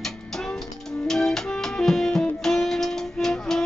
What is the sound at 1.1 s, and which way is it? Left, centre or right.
Music, centre.